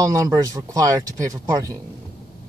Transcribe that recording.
Number is required to pay for parking.